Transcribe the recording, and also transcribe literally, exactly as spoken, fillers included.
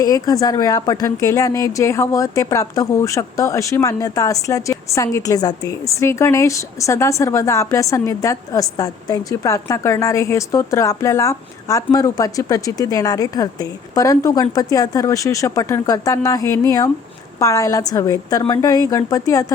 एक हजार वेळा पठण केल्याने जे हवं ते प्राप्त होऊ शकतं अशी मान्यता असल्याचे सांगितले जाते. श्री गणेश सदा सर्वदा आपल्या सान्निध्यात असतात. त्यांची प्रार्थना करणारे हे स्तोत्र आपल्याला आत्मरूपाची प्रचिती देणारे ठरते. परंतु गणपती अथर्वशीर्ष पठण करताना हे नियम पाळायलाच हवेत. तर मंडळी, गणपती अथर्व.